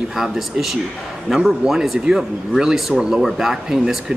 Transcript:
You have this issue. Number one is if you have really sore lower back pain, this could